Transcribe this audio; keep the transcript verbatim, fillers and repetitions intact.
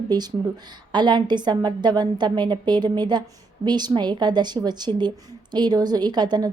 భీష్ముడు. అలాంటి సమర్థవంతమైన పేరు మీద భీష్మ ఏకాదశి వచ్చింది. ఈరోజు ఈ కథను.